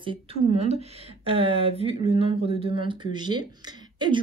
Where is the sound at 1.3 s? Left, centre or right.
Centre.